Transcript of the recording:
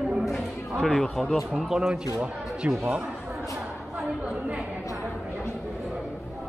这里有好多红高粱酒啊，酒房。